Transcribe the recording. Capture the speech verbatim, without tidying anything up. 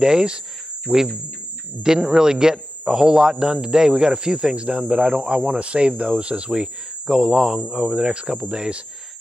Days. We didn't really get a whole lot done today. We got a few things done, but I don't. I want to save those as we go along over the next couple days.